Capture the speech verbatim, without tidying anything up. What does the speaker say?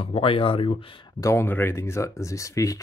Why are you downgrading the, this feature?